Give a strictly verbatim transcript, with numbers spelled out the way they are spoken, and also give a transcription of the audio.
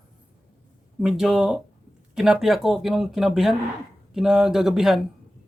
Medyo kinatiyak ko, kinong kinabihan, kinagagabihan.